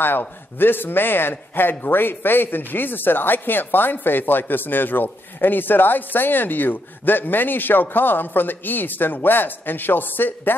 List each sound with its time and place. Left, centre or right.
0.6 s speech: left